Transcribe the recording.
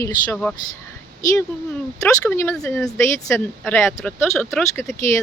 Більшого. І трошки мені здається ретро, тож трошки такі.